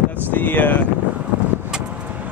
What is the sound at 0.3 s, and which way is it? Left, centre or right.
Speech, left.